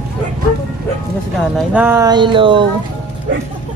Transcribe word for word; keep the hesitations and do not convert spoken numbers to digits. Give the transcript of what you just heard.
Ano si nanay? Nay, hello.